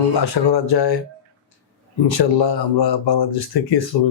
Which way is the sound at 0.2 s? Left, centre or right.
Left.